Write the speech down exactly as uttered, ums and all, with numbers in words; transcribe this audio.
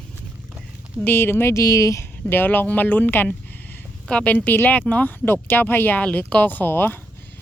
ดีหรือไม่ดี เดี๋ยวลองมาลุ้นกัน ก็เป็นปีแรกเนาะดกเจ้าพระยาหรือกอขอ